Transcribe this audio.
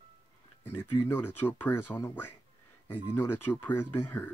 And if you know that your prayer is on the way, and you know that your prayer has been heard,